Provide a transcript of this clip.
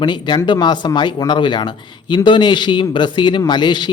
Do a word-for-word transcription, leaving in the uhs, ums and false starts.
വിപണി രണ്ട് മാസമായി ഉണർവിലാണ്. ഇന്തോനേഷ്യയും ബ്രസീലും മലേഷ്യയും.